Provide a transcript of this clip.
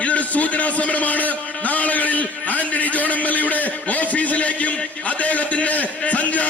ഇതൊരു സൂചനാ സമരമാണ്. നാളുകളിൽ ആന്റണി ജോൺ MLAയുടെ ഓഫീസിലേക്കും അദ്ദേഹത്തിന്റെ സഞ്ചാര